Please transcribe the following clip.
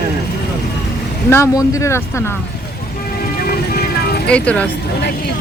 না, মন্দিরের রাস্তা না, এই তো রাস্তা।